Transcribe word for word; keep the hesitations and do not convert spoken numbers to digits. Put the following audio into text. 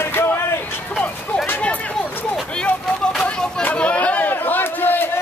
Go, Eddie! Come on, score, score, score, score! Go, go, go, go, go, go! Watch it!